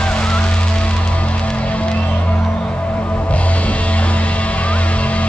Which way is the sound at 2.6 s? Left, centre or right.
Left.